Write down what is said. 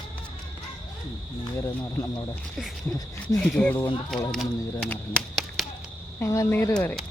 നീരെന്ന് പറഞ്ഞാൽ നമ്മളവിടെ ചൂട് കൊണ്ട് പൊളയുന്ന നീരെന്ന് പറയുന്നത്. ഞങ്ങൾ നീറ് പറയും.